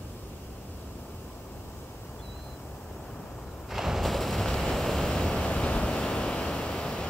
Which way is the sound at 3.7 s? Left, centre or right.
Centre.